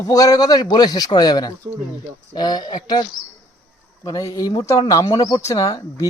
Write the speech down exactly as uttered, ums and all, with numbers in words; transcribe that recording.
উপকারের কথা বলে শেষ করা যাবে না। একটা মানে এই মুহূর্তে আমার নাম মনে পড়ছে না।